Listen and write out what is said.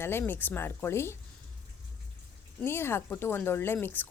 Mix ಮಾಡ್ಕೊಳ್ಳಿ. ನೀರು ಹಾಕ್ಬಿಟ್ಟು ಒಂದೊಳ್ಳೆ ಮಿಕ್ಸ್.